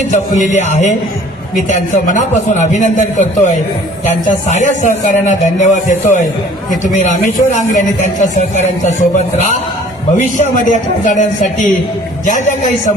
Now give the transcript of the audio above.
जपलेली आहे. मी त्यांचं मनापासून अभिनंदन करतोय. त्यांच्या साऱ्या सहकाऱ्यांना धन्यवाद देतोय की तुम्ही रामेश्वर आंग्रे आणि त्यांच्या सहकाऱ्यांच्या सोबत राहा. भविष्यामध्ये या करंजाड्यांसाठी ज्या ज्या काही.